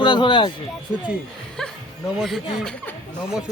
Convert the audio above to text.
ধরে আছে। সূচি নম সূচি নম।